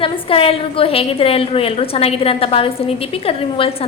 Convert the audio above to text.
ನಮಸ್ಕಾರ ಎಲ್ರಿಗೂ, ಹೇಗಿದ್ದೀರಾ ಎಲ್ಲರೂ? ಎಲ್ಲರೂ ಚೆನ್ನಾಗಿದ್ದೀರಾ ಅಂತ ಭಾವಿಸ್ತೀನಿ. Deepika dream world.